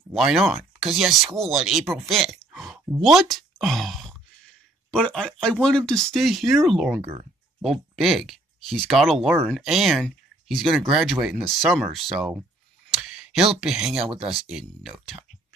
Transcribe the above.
Why not? Because he has school on April 5th. What? Oh, but I want him to stay here longer. Well, Big, he's got to learn, and he's going to graduate in the summer, so he'll be hanging out with us in no time.